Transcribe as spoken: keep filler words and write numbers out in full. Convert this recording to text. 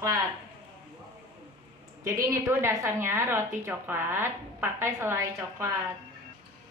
Coklat. Jadi ini tuh dasarnya roti coklat pakai selai coklat.